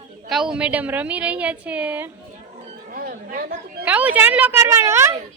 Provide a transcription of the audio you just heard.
કાઉ madam રમી રહ્યા છે. કાઉ ચાંદલો કરવાનો હો.